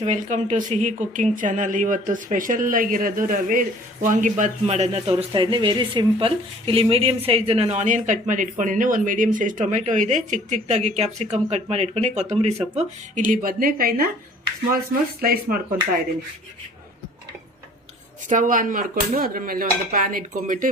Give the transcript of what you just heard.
Welcome to Sihi cooking channel. ಇವತ್ತು special ಆಗಿರೋದು ರವೆ ವಾಂಗಿಬಾತ್ ಮಾಡೋದನ್ನ ತೋರಿಸ್ತಾ ಇದ್ದೀನಿ. Very simple. ಇಲ್ಲಿ ಮೀಡಿಯಮ್ ಸೈಜ್ ನಾನು ಆನಿಯನ್ ಕಟ್ ಮಾಡಿ ಇಟ್ಕೊಂಡಿದ್ದೀನಿ. ಒಂದು medium size tomato ಇದೆ. ಚಿಕ್ಕ ಚಿಕ್ಕದಾಗಿ ಕ್ಯಾಪ್ಸಿಕಮ್ ಕಟ್ ಮಾಡಿ ಇಟ್ಕೊಂಡು, ಕೊತ್ತಂಬರಿ ಸೊಪ್ಪು. ಇಲ್ಲಿ ಬದನೆಕಾಯಿನ small small slice ಮಾಡ್ಕೊತಾ ಇದ್ದೀನಿ. ಸ್ಟವ್ ಆನ್ ಮಾಡಿಕೊಂಡು ಅದ್ರ ಮೇಲೆ ಒಂದು ಪ್ಯಾನ್ ಇಟ್ಕೊಂಡ್ಬಿಟ್ಟು.